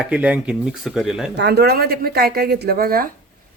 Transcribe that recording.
टाकेले आणखीन मिक्स करेल आहे ना. तांदूळामध्ये मी काय काय घेतलं बघा.